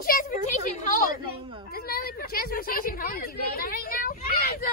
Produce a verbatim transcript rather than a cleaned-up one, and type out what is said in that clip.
Transportation home. This is my only transportation home. Do you know that right now?